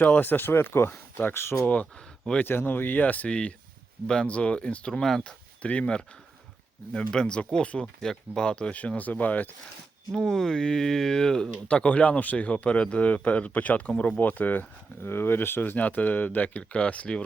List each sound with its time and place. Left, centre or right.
0.0 s speech: left
2.4 s speech: left
3.2 s speech: left
9.0 s speech: left
10.2 s speech: centre
11.5 s speech: left
15.0 s speech: left